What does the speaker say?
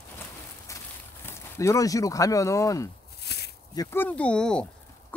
이런 식으로 가면은 이제 끈도.